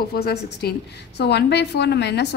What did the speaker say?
4 4 are 16. So 1 by 4 நம்ம என்ன